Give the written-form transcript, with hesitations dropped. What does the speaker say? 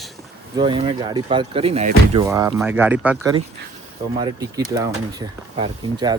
જો અહીંયા મેં ગાડી પાર્ક કરીને આવી રહી. જો આ મારી ગાડી પાર્ક કરી, તો મારે ટિકિટ લાવવાની છે, પાર્કિંગ ચાર્જ.